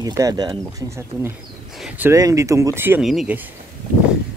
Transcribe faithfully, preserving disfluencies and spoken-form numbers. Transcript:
Kita ada unboxing satu nih. Sudah yang ditunggu sih yang ini guys.